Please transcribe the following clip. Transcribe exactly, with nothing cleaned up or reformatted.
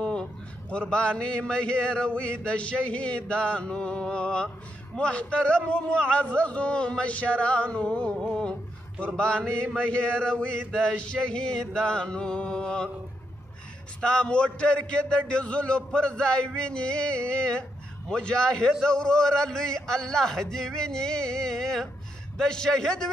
قرباني مه هېروئ د شهیدانو. محترم و معززو مشرانو، قرباني مه هېروئ د شهیدانو. ستا موټر کې د ډیزلو پر ځای ویني، مجاهد وروره لوی الله دې ویني. د شهید.